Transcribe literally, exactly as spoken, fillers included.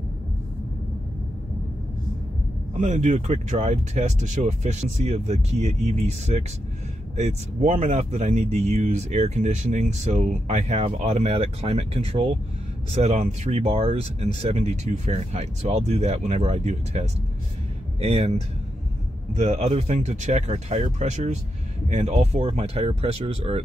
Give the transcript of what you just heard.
I'm gonna do a quick drive test to show efficiency of the Kia E V six. It's warm enough that I need to use air conditioning, so I have automatic climate control set on three bars and seventy-two Fahrenheit. So I'll do that whenever I do a test. And the other thing to check are tire pressures, and all four of my tire pressures are at